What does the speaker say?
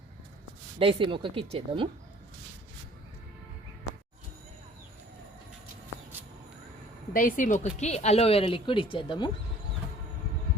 Daisy మొక్కకి ఇచ్చేద్దాము. Daisy మొక్కకి aloe vera liquid ఇచ్చేద్దాము.